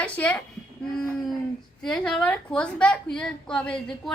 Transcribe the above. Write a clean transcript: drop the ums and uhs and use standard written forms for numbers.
সে সবার খুঁজবে, খুঁজে কবে যে কোন।